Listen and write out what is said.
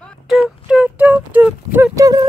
Do, do, do, do, do, do.